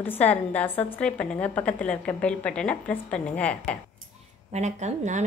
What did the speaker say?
புதுசாக இருந்தால் சப்ஸ்கிரைப் பண்ணுங்கள், பக்கத்தில் இருக்க பெல் பட்டனை ப்ரெஸ் பண்ணுங்கள். வணக்கம், நான்.